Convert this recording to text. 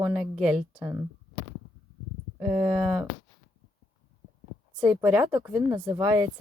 Gelten. Цей порядок, він називається.